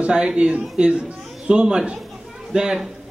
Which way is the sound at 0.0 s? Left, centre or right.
Centre.